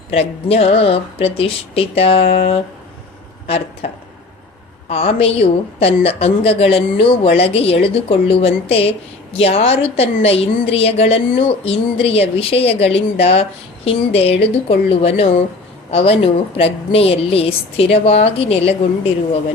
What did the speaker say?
ಪ್ರಜ್ಞಾ ಪ್ರತಿಷ್ಠಿತ. ಅರ್ಥ: ಆಮೆಯು ತನ್ನ ಅಂಗಗಳನ್ನು ಒಳಗೆ ಎಳೆದುಕೊಳ್ಳುವಂತೆ ಯಾರು ತನ್ನ ಇಂದ್ರಿಯಗಳನ್ನು ಇಂದ್ರಿಯ ವಿಷಯಗಳಿಂದ ಹಿಂದೆ ಎಳೆದುಕೊಳ್ಳುವನೋ ಅವನು ಪ್ರಜ್ಞೆಯಲ್ಲಿ ಸ್ಥಿರವಾಗಿ ನೆಲೆಗೊಂಡಿರುವವನು.